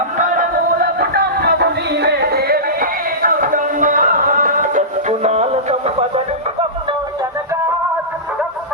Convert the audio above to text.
మూల పుటమ్మవు నీవే దేవి దుర్గమ్మ. సద్గుణాల సంపద నీవమ్మ కనకా దుర్గమ్మ.